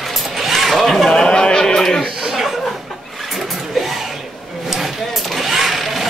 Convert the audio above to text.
Nice.